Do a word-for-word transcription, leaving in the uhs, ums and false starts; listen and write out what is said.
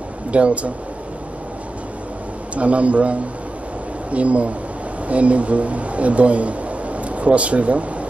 Delta, Anambra, Imo, Enugu, Ebonyi, Cross River.